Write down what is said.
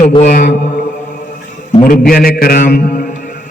বওয়া মুরব্বিয়ানে কেরাম।